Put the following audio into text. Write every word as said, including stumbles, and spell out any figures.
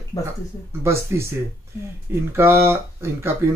बस्ती से। बस्ती से। इनका इनका पिन।